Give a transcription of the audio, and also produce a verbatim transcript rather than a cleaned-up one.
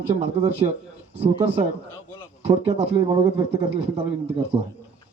आमचे मार्गदर्शक सुरकर साहेब थोडक्यात आपले मनोगत व्यक्त करतील अशी मी त्यांना विनंती करतो आहे.